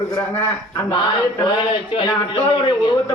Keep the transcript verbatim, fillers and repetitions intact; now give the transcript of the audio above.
இருக்கிறாங்க. அந்த ஆலயத்துல கோயிலை வச்சு என் அக்காளுடைய உருவத்தை.